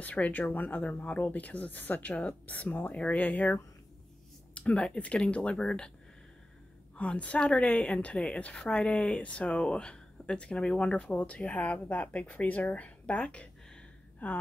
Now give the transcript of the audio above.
Fridge or one other model because it's such a small area here. But it's getting delivered on Saturday and today is Friday, so it's going to be wonderful to have that big freezer back.